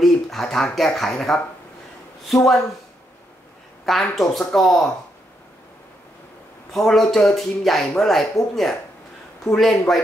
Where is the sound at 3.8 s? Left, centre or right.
Centre.